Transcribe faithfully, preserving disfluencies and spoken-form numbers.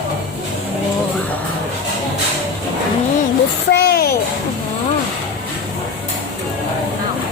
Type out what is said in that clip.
อืมบุฟเฟ่ต์